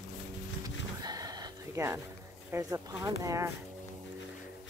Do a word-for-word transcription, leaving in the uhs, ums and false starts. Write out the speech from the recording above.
Again, there's a pond there.